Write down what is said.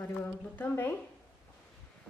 Amplo também.